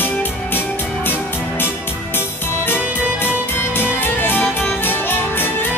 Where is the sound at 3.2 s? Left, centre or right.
Left.